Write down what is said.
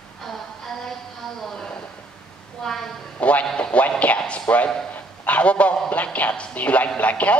I like color white. White cats, right? How about black cats? Do you like black cats?